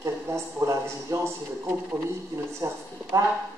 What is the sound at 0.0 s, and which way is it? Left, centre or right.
Speech, right.